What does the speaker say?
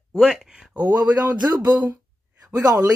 What we gonna do, boo? We gonna leave.